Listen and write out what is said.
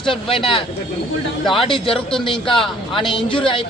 పైన దాడి జరుగుతుంది, ఇంకా ఆయన ఇంజురీ.